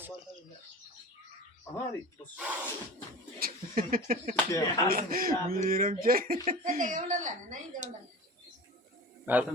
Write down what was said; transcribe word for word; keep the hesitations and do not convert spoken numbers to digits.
మీరేం చే.